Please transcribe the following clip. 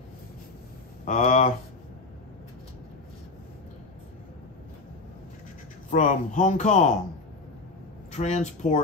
From Hong Kong, Transport.